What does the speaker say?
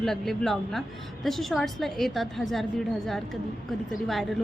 लागले ब्लॉगला. तसे शॉर्ट्सला येतात 1000, 1500, कधी कधी कधी व्हायरल.